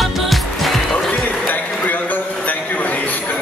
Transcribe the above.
Okay, thank you Priyanka, thank you Manish.